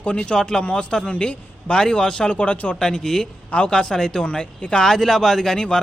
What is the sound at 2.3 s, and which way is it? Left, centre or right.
Speech, left.